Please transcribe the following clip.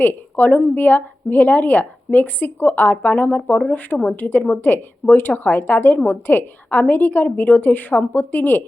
Colombia, ভেলারিয়া, Mexico আর পানামার পররাষ্ট্রমন্ত্রীদের মধ্যে বৈঠক হয়। তাদের মধ্যে আমেরিকার বিরোধের সম্পত্তি নিয়ে।